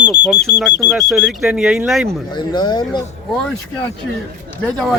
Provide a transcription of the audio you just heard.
Mı? Komşunun hakkında söylediklerini yayınlayayım mı? Yayınla yayınla. O üçkağıtçı bedava.